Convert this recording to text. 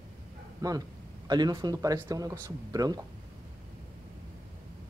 Mano, ali no fundo parece ter um negócio branco.